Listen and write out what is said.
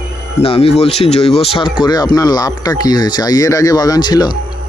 না, আমি বলছি জৈব সার করে আপনার লাভটা কি হয়েছে? আর এর আগে বাগান ছিল?